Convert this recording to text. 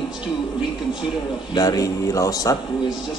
Dari Laosat.